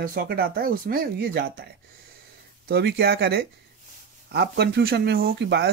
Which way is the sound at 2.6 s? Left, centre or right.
Right.